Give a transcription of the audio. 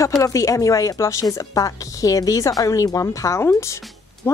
Couple of the MUA blushes back here. These are only £1.